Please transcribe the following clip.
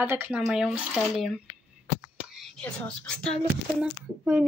На моем столе. Сейчас вас поставлю на мое.